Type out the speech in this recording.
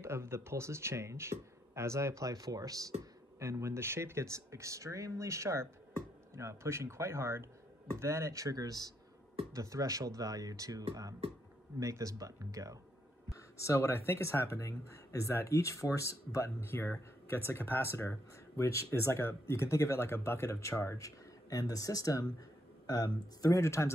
Of the pulses change as I apply force, and when the shape gets extremely sharp, pushing quite hard, then it triggers the threshold value to make this button go. So what I think is happening is that each force button here gets a capacitor, which is like a, you can think of it like a bucket of charge. And the system, 300 times